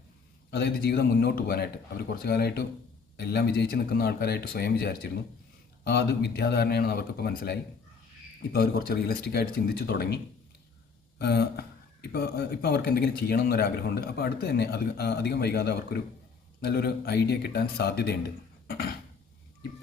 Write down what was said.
അതായത് ജീവിതം മുന്നോട്ട് പോകാനായിട്ട് അവർ കുറച്ച് കാലമായിട്ട് എല്ലാം വിജയിച്ച് നിൽക്കുന്ന ആൾക്കാരായിട്ട് സ്വയം വിചാരിച്ചിരുന്നു. അത് മിഥ്യാധാരണയാണെന്ന് അവർക്കിപ്പോൾ മനസ്സിലായി. ഇപ്പോൾ അവർ കുറച്ച് റിയലിസ്റ്റിക്കായിട്ട് ചിന്തിച്ചു തുടങ്ങി. ഇപ്പോൾ അവർക്ക് എന്തെങ്കിലും ചെയ്യണം എന്നൊരാഗ്രഹമുണ്ട്. അപ്പോൾ അടുത്ത് തന്നെ അത് അധികം വൈകാതെ അവർക്കൊരു നല്ലൊരു ഐഡിയ കിട്ടാൻ സാധ്യതയുണ്ട്.